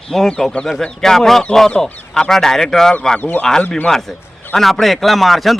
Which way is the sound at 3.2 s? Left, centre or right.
Left.